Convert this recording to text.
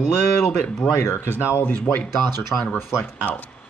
Little bit brighter because now all these white dots are trying to reflect out.